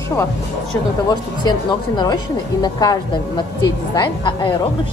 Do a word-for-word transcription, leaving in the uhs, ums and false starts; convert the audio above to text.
С учетом того, что все ногти нарощены и на каждом ногте дизайн, а аэрограф.